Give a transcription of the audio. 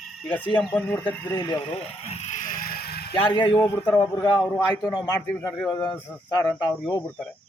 ಈಗ CM ಬಂದು ನೋಡ್ಕೊತಿದ್ರೆ ಇಲ್ಲಿ ಅವರು ಯಾರಿಗೆ ಹೋಗ್ಬಿಡ್ತಾರೆ ಒಬ್ರಿಗೆ, ಅವರು ಆಯಿತು ನಾವು ಮಾಡ್ತೀವಿ ಕಣ್ರಿ ಸರ್ ಅಂತ ಅವ್ರಿಗೆ ಹೋಗ್ಬಿಡ್ತಾರೆ.